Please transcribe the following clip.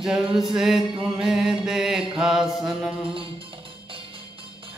जब से तुम्हें देखा सनम।